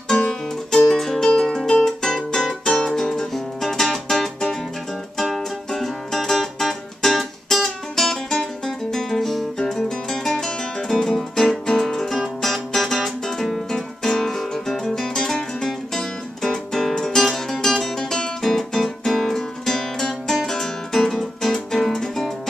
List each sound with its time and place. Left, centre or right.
0.1 s music: centre
2.9 s music: centre